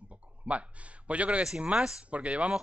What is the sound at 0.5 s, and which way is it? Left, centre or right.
Speech, right.